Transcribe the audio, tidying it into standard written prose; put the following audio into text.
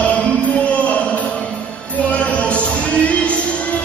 我。